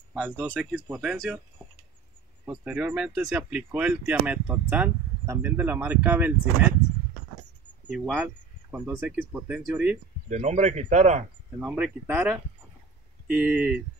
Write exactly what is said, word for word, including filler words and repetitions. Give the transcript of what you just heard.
Más dos equis Potencior. Posteriormente se aplicó el tiametoxam, también de la marca Belsimex, igual con dos equis Potencior y de nombre Kitara. De nombre Kitara. Y